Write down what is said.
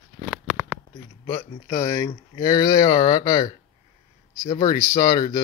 Do the button thing. There they are right there. See, I've already soldered those.